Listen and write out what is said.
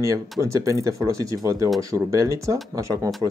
Înțepenite, folosiți-vă de o șurubelniță, așa cum am folosit.